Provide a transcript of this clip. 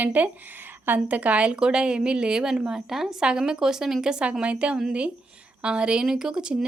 అంటే అంత కాయలు కూడా ఏమీ లేవన్నమాట. సగమే కోసం ఇంకా సగం అయితే ఉంది. రేణుకి ఒక చిన్న.